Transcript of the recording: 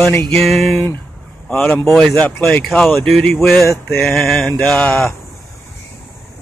Bunny Goon, all them boys I play Call of Duty with, and